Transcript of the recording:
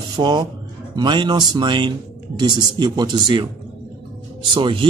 4 minus 9, this is equal to 0. So here